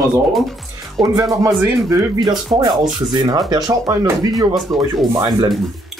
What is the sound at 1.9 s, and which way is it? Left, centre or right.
Speech, centre.